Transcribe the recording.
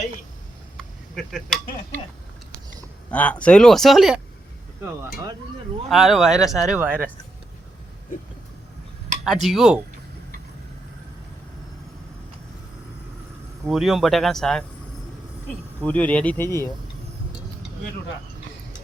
હા, સહેલું હશે લે. અરે વાયરસ, અરે વાયરસ. આ જીગો પૂરીઓ, બટાકાનું શાક, પૂરીઓ રેડી થઈ ગઈ.